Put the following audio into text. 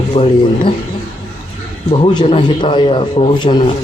ಹುಬ್ಬಳ್ಳಿಯಿಂದ. ಬಹುಜನ ಹಿತಾಯ ಬಹುಜನ.